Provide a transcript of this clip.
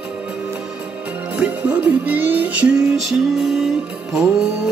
Prima mi dice sì, poi.